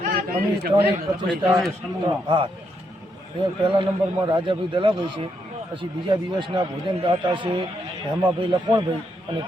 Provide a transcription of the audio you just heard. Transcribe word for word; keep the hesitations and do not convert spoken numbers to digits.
અમે ત્રણેય પ્રતિષ્ઠા, હા, એ પહેલા નંબરમાં રાજાભાઈ દલાભાઈ છે, પછી બીજા દિવસના ભોજનદાતા છે હેમાભાઈ લખમણભાઈ અને.